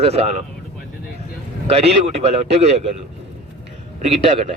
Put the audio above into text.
സാധനം കരിയിൽ കൂട്ടി പല ഒറ്റയ്ക്ക് ചേക്കരുത്. ഒരു കിറ്റാക്കട്ടെ.